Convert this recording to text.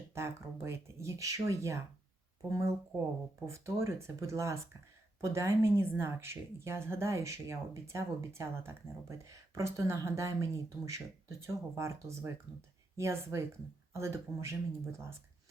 Так робити. Якщо я помилково повторю це, будь ласка, подай мені знак, що я згадаю, що я обіцяв, обіцяла так не робити. Просто нагадай мені, тому що до цього варто звикнути. Я звикну, але допоможи мені, будь ласка.